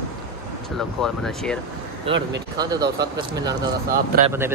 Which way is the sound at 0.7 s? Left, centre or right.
Centre.